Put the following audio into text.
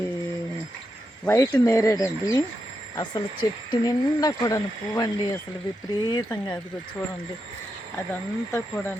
White నేరేడండి. అసలు చెట్టు నిండా కూడా పువ్వండి, అసలు విపరీతంగా. అదిగో చూడండి, అదంతా కూడా.